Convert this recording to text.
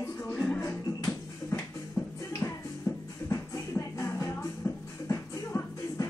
Let's go to work. To the left. Take it back now, y'all. Two hops this step.